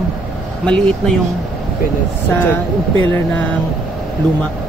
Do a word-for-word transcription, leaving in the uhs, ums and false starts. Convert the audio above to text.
Maliit na yung Impeller. Sa impeller ng luma.